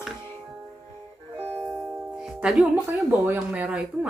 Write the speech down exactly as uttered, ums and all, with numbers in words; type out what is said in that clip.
Tadi Oma kayaknya bawa yang merah itu.